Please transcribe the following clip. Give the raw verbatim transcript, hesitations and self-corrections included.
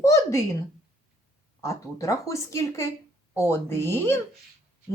Один. А тут рахуй скільки? Один.